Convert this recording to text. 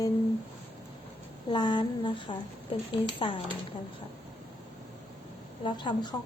น ร้านนะคะ เป็น A3 เหมือนกันค่ะ รับทำข้าว